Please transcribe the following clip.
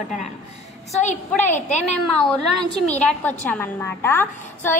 So ఇప్పుడైతే మేము మా ఊర్లో నుంచి మీరాట్కి వచ్చామన్నమాట. సో.